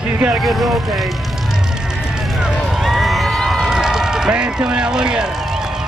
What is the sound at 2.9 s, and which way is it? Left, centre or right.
Run, centre.